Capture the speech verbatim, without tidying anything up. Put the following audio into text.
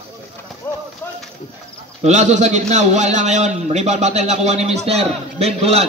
Tulaso sa gitna, wala ngayon. Rebound battle nakuha ni Mister Bentulan.